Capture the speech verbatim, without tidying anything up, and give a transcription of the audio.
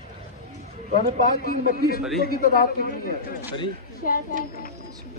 कुरान पाक की मक्की सूरतों की तादाद कितनी है?